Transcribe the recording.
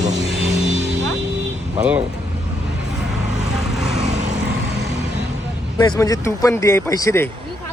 मला नाहीस म्हणजे तू पण दे, पैसे दे.